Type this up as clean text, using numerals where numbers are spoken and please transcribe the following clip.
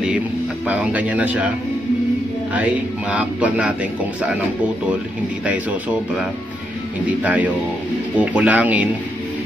At parang ganyan na siya, ay ma-actual natin kung saan ang putol, hindi tayo sosobra, hindi tayo kukulangin.